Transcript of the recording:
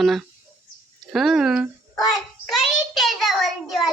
ना. हां. काय ते जवळ.